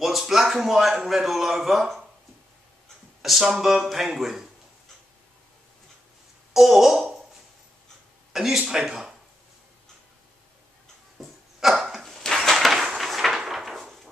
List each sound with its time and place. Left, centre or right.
0.0 s a man's voice: centre
3.2 s a man's voice: centre
6.5 s a man's voice: centre
8.3 s speech: centre
11.1 s dog: centre
12.3 s a sound: centre